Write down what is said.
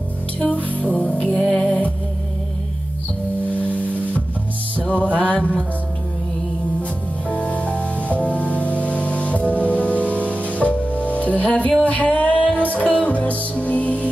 To forget, so I must dream. To have your hands caress me.